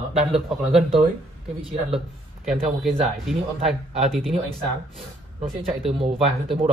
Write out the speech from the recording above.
Đạt lực hoặc là gần tới cái vị trí đạt lực, kèm theo một cái giải tín hiệu âm thanh, tín hiệu ánh sáng, nó sẽ chạy từ màu vàng tới màu đỏ.